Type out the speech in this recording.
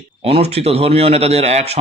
অনুষ্ঠিত ধর্মীয় নেতাদের এক।